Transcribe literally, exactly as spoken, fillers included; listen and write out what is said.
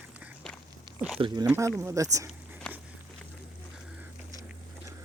От торгівля медом ведеться.